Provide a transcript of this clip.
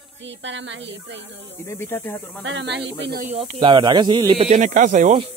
Sí, para más Lipe y no yo. ¿Y no invitaste a tu hermana? Para más Lipe y no yo. La verdad que sí, Lipe tiene casa, ¿y vos?